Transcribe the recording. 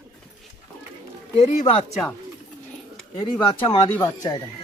এরই বাচ্চা, এরই বাচ্চা, মাদি বাচ্চা এটা।